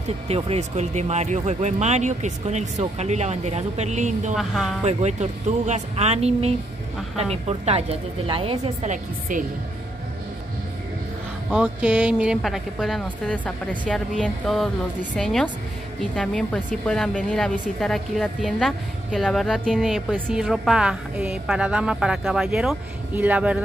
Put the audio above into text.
Te ofrezco el de Mario, juego de Mario, que es con el zócalo y la bandera súper lindo. Ajá. Juego de tortugas, anime. Ajá. También por tallas, desde la S hasta la XL. Ok, miren, para que puedan ustedes apreciar bien todos los diseños y también pues sí puedan venir a visitar aquí la tienda, que la verdad tiene pues sí ropa para dama, para caballero, y la verdad.